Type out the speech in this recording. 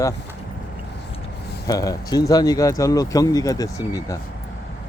진산이가 절로 격리가 됐습니다.